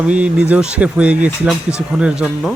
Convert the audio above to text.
আমি নিজেও শেফ হয়ে গিয়েছিলাম কিছুক্ষণের জন্য।